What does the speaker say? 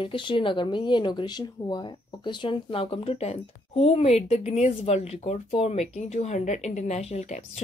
के श्रीनगर में ये इनॉग्रेशन हुआ है। Okay students, now come to 10th. Who made the Guinness World Record for making 200 international caps?